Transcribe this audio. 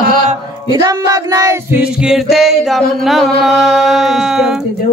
इदम् अग्नये स्वीकृते इदं नमः।